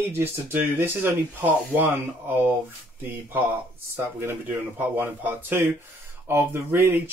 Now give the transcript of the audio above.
Ages to do. This is only part one of the parts that we're going to be doing, the part one and part two of the really